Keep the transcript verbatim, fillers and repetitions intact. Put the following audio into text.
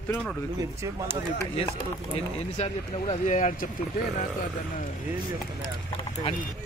చెప్తూనే ఉన్నాడు. నువ్వు ఎంతసేపు మళ్ళీ రిపీట్ చేసుకోవచ్చు. ఎన్ని- ఎన్నిసార్లు చెప్పినా కూడా అదే ఆడు చెప్తుంటే నాకు అదన్న ఏం చెప్పలే, కరెక్టే.